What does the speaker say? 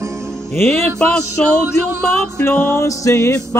If I showed you my flaws, say if